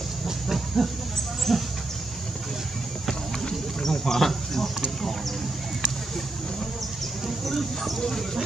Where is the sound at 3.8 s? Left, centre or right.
Centre.